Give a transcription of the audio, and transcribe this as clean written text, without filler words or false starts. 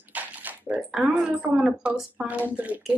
But I don't know if I want to postpone the getting.